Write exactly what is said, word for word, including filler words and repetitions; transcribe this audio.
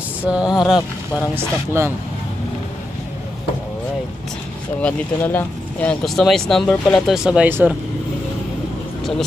Sa harap, parang stock lang. Alright. So hanggang dito na lang. Yan, customized number pala to sa visor. So,